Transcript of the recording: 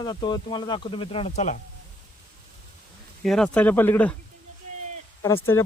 जातो, तुम्हाला दाखवतो मित्रांनो. चला, हे रस्त्याच्या पलीकडं, रस्त्याच्या.